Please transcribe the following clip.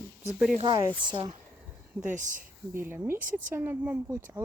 Зберігається десь біля місяця, мабуть, але.